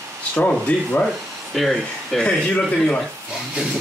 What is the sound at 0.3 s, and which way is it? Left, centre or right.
Speech, left.